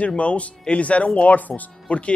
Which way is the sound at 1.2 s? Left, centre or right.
Left.